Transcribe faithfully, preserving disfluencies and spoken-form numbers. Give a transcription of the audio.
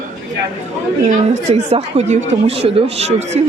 е, цих заходів, тому що дощ в цілий.